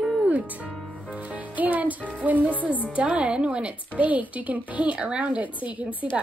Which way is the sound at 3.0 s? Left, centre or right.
Right.